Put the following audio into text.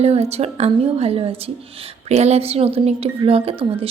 ভালো আছো, আমিও ভালো আছি। প্রিয়া লাইফস্টাইল নতুন একটি ভ্লগে তোমাদের।